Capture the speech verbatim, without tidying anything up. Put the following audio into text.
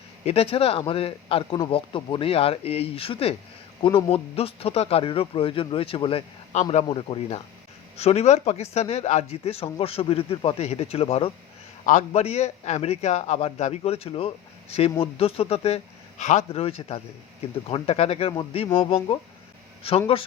এটা ছাড়া আমাদের আর কোনো বক্তব্য নেই, আর এই ইস্যুতে কোনো মধ্যস্থতাকারীরও প্রয়োজন রয়েছে বলে আমরা মনে করি না। শনিবার পাকিস্তানের আর্জিতে সংঘর্ষ বিরতির পথে হেঁটেছিল ভারত। আগ বাড়িয়ে আমেরিকা আবার দাবি করেছিল সেই মধ্যস্থতাতে হাত রয়েছে তাদের, কিন্তু ঘণ্টাখানেকের মধ্যেই মোহভঙ্গ। সংঘর্ষ।